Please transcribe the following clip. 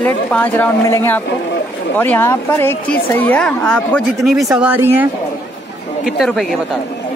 5 round मिलेंगे आपको। और यहाँ पर एक चीज़ सही है, आपको जितनी भी सवारी है, कितने रुपए की बता दो?